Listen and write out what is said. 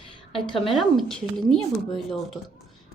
Ay kameram mı kirli? Niye bu böyle oldu?